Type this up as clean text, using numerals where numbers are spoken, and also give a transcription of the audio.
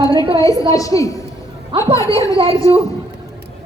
18 വയസ്സ് കഷ്ടി. അപ്പൊ അദ്ദേഹം വിചാരിച്ചു.